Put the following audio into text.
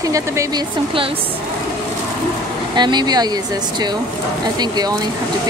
Can get the baby some clothes. And maybe I'll use this too. I think you only have to pay.